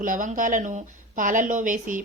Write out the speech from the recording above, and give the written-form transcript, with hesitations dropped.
లవంగాలను పాలల్లో వేసి.